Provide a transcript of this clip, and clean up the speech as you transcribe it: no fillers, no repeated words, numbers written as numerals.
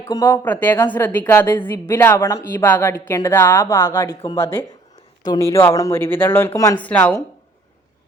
അടിക്കുമ്പോൾ പ്രത്യേകം ശ്രദ്ധിക്കുക, അത് സിബിലാവണം ഈ ഭാഗം അടിക്കേണ്ടത്. ആ ഭാഗം അടിക്കുമ്പോൾ അത് തുണിയിലും ആവണം. ഒരുവിധമുള്ളവർക്ക് മനസ്സിലാവും.